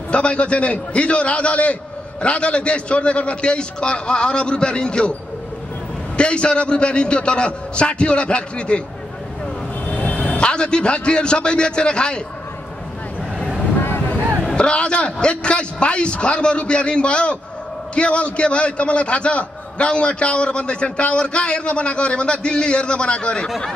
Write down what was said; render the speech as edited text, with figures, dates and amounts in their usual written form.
तपाईँको चाहिँ नि हिजो राजाले देश छोड्दै गर्दा 23 अरब रुपियाँ ऋण थियो, 23 अरब रुपियाँ ऋण थियो, तर 60वटा फ्याक्ट्री थिए। आज ती फ्याक्ट्रीहरू सबै बेचेर खाए र आज 21-22 खर्ब रुपियाँ ऋण भयो। केवल के भयो तपाईँलाई थाहा छ? गाउँमा टावर बन्दैछन्। टावर कहाँ हेर्न बनाएको अरे भन्दा दिल्ली हेर्न बनाएको अरे।